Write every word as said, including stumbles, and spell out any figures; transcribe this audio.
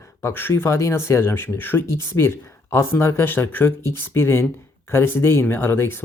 Bak şu ifadeyi nasıl yazacağım şimdi? Şu x bir aslında arkadaşlar kök x birin karesi değil mi? Arada eksi.